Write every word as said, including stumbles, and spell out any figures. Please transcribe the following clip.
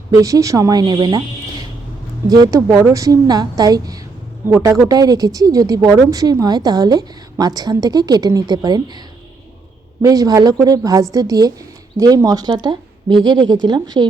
বেশি সময় নেবে না। যেহেতু বড় শিম না, তাই গোটা গোটাই রেখেছি। যদি বড় শিম হয় তাহলে মাঝখান থেকে কেটে নিতে পারেন। বেশ ভালো করে ভাজতে দিয়ে যেই মশলাটা ভেজে রেখেছিলাম সেই।